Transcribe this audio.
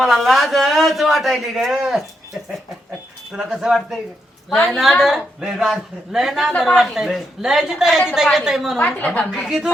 मला लाजच वाटायली ग. तुला कसं वाटतंय ग? लय नादर. लय लाज. लय नादर वाटतंय, लय जिथं आहे तिथं येतंय म्हणून. मग किती.